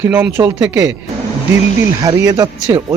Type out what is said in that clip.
দক্ষিণ অঞ্চল থেকে দিন দিন হারিয়ে যাচ্ছে।